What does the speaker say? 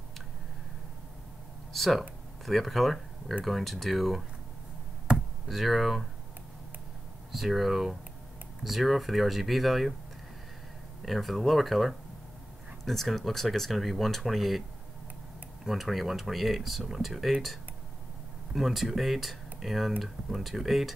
So for the upper color, we are going to do 0, 0, 0 for the RGB value, and for the lower color, looks like it's going to be 128, 128, 128. So 128, 128, and 128.